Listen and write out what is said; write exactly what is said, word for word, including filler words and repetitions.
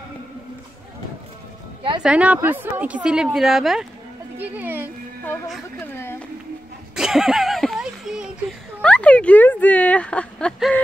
Gel. Sen ne yapıyorsun? İkisiyle beraber. Hadi gelin. Hav hava bakalım. Haydi çocuklar. Ay Gözde.